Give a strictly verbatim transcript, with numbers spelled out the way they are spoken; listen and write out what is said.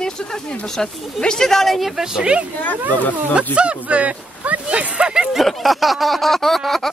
Jeszcze też nie wyszedł. Wyście dalej nie wyszli? Dobra, no, no co wy?